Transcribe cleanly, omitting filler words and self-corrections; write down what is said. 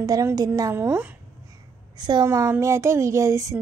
అందరం తిన్నాము. సో మా మమ్మీ అయితే వీడియో తీసింది.